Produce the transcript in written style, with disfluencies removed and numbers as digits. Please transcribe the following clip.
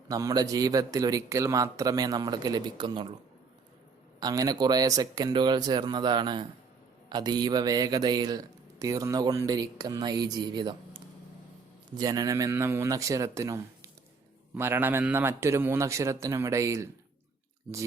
നമ്മുടെ ജീവിതത്തിൽ ഒരിക്കൽ മാത്രമേ നമ്മൾക്ക് ലഭിക്കുന്നുള്ളൂ. അങ്ങനെ കുറേ സെക്കൻഡുകൾ ചേർന്നതാണ് അതീവ വേഗതയിൽ തീർന്നുകൊണ്ടിരിക്കുന്ന ഈ ജീവിതം. ജനനമെന്ന മൂന്നക്ഷരത്തിനും മരണമെന്ന മറ്റൊരു മൂന്നക്ഷരത്തിനുമിടയിൽ.